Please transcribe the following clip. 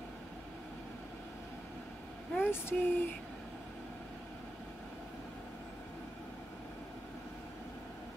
Rusty.